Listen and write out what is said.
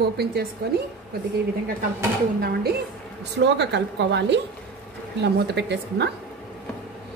Open చేసుకొని కొద్దిగా ఈ విధంగా కలుపుకుంటూ ఉందామండి. స్లోగా కలుపుకోవాలి. ఇలా మూత పెట్టేసుకుందాం.